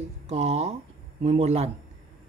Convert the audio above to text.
có 11 lần.